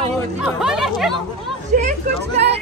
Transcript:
शेख कुछ कर।